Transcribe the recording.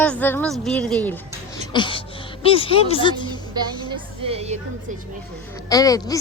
Tarzlarımız bir değil. Biz hep zıt. Ben yine size yakın seçmeye çalışıyorum. Evet, biz.